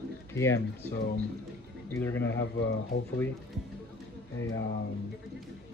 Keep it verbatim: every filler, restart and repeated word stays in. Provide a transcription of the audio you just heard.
P M. So either gonna have uh, hopefully a um,